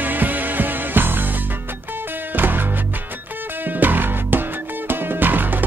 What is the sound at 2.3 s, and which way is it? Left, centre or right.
Music, right.